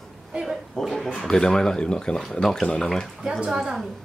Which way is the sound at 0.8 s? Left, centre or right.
Centre.